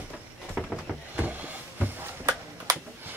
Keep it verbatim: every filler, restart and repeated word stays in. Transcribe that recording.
Then Sabrina and Dog L L C.